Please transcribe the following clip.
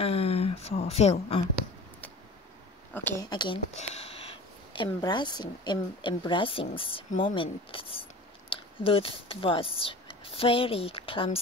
For fail. Okay, again. Embarrassing moments. Ruth was very clumsy.